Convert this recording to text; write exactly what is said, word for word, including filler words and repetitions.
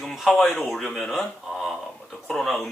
지금 하와이로 오려면은 어, 어떤 코로나.